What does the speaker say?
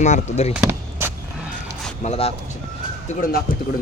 मारतो तरी मला दाखव, तिकडून दाखव, तिकडून.